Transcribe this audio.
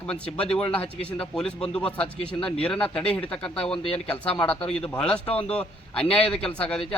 ಬಂದು ಸಿಬ್ಬಂದಿಗಳನ್ನ ಹಚ್ಕಿಸಿಂದ, ಪೊಲೀಸ್ ಬಂದೋಬಸ್ತ್ ಹಚ್ಕಿಸಿಂದ ನೀರನ್ನ ತಡೆ ಹಿಡಿತಕ್ಕಂಥ ಒಂದು ಏನು ಕೆಲಸ ಮಾಡತ್ತಾರೋ, ಇದು ಬಹಳಷ್ಟು ಒಂದು ಅನ್ಯಾಯದ ಕೆಲಸ ಆಗತೈತಿ.